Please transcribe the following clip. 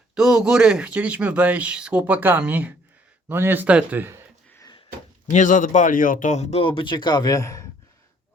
Tu u góry chcieliśmy wejść z chłopakami. No niestety. Nie zadbali o to, byłoby ciekawie.